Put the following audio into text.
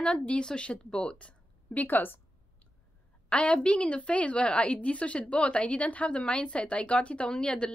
Not dissociate both, because I have been in the phase where I dissociate both. I didn't have the mindset. I got it only at the